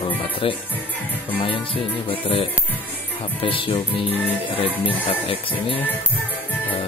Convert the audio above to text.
Kalau baterai lumayan sih, ini baterai HP Xiaomi Redmi 4X ini.